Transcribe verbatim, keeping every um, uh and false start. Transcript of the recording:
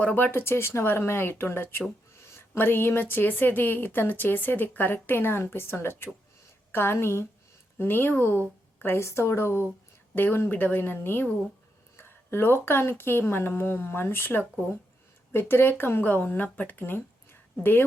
పొరపాటు చేసిన వారమే అవుతుండొచ్చు. మరి ఈమె చేసేది, ఇతను చేసేది కరెక్టేనా అనిపిస్తుండొచ్చు. కానీ నీవు క్రైస్తవుడవు, దేవుని బిడ్డవైన నీవు లోకానికి, మనము మనుషులకు వ్యతిరేకంగా ఉన్నప్పటికీ దేవుని.